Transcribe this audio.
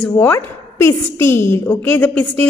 What? Pistil. Okay, the pistil.